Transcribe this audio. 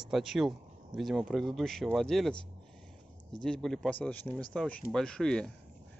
Сточил, видимо, предыдущий владелец. Здесь были посадочные места очень большие.